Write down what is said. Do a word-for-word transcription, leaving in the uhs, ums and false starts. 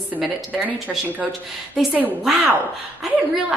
Submit it to their nutrition coach. They say, wow, I didn't realize